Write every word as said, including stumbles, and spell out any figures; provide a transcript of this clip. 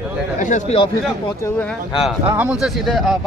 S S P office में पहुंचे हुए हैं। हाँ। हम उनसे सीधे।